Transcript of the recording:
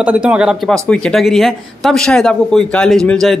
बता देता हूँ, अगर आपके पास कोई कैटेगरी है तब शायद आपको कोई कॉलेज मिल जाए।